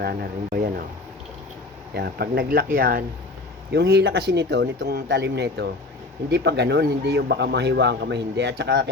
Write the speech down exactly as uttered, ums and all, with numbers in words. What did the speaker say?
Na rin. O, yan o. Yan, pag naglock yan, yung hila kasi nito, nitong talim na ito, hindi pa ganun, hindi yung baka mahiwa ang kamay, hindi. At saka.